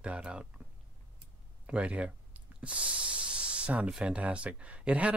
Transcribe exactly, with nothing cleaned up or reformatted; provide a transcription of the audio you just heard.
That out right here. It sounded fantastic. It had